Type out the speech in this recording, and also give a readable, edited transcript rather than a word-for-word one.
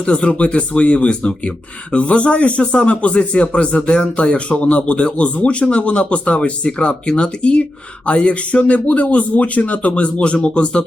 Зробити свої висновки. Вважаю, що саме позиція президента, якщо вона буде озвучена, вона поставить всі крапки над «і», а якщо не буде озвучена, то ми зможемо констатувати.